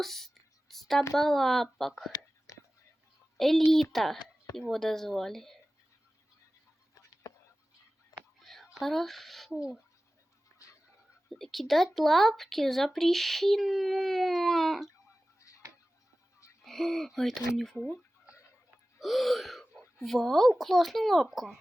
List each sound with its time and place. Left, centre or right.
0.0 s speech: centre
0.7 s a sound: centre
1.1 s speech: centre
2.5 s whispering: left
3.3 s a woman's voice: centre
8.4 s whispering: centre
11.3 s speech: centre
15.4 s a sound: left
16.6 s speech: centre
17.7 s speech: left
18.9 s gasp: centre
20.0 s speech: centre